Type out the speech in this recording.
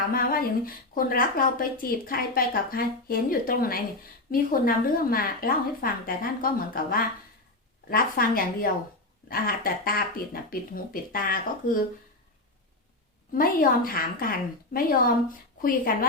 มาว่าอย่างนี้คนรักเราไปจีบใครไปกับใครเห็นอยู่ตรงไหนเนี่ยมีคนนำเรื่องมาเล่าให้ฟังแต่ท่านก็เหมือนกับว่า รับฟังอย่างเดียวนะคะแต่ตาปิดนะปิดหูปิดตาก็คือ ไม่ยอมถามกัน ไม่ยอมคุยกันว่า